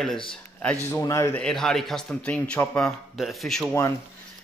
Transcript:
As you all know, the Ed Hardy custom theme chopper, the official one,